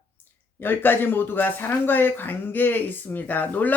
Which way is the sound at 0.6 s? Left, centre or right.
Left.